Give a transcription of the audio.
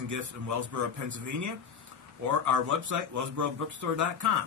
Gifts in Wellsboro, Pennsylvania, or our website, wellsborobookstore.com.